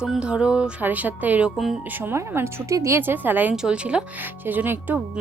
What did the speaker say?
ধরো 7:30 এরকম সময়, মানে ছুটি দিয়েছে, স্যালাইন চলছিল, সেই জন্য একটু।